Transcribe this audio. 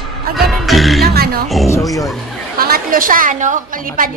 Ah, ganun lang, ano? So yun. Pangatlo siya, ano? Lipad.